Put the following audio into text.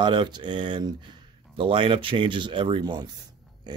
Product, and the lineup changes every month.